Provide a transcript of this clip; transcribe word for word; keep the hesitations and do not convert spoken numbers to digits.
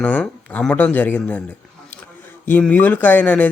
అమ్మటం జరిగిందండి. ఈ మ్యూల్ కాయిన్ అనేది.